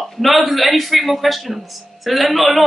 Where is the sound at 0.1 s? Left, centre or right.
Centre.